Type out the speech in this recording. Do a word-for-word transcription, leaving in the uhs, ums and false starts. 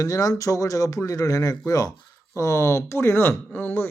전진한 쪽을 제가 분리를 해냈고요. 어, 뿌리는 어, 뭐.